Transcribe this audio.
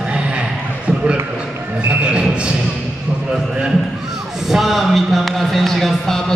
桜さすがですね。さあ三田村選手がスタート。